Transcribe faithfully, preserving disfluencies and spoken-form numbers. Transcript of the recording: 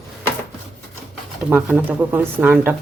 একটু মাখানো থাকুক, আমি স্নানটা।